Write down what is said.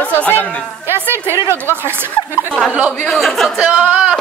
그래서 쌤, 야, 쌤 데리러 누가 갈자. I love you, 서채원.